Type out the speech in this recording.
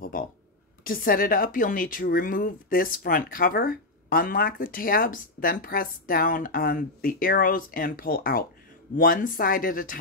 To set it up, you'll need to remove this front cover, unlock the tabs, then press down on the arrows and pull out one side at a time.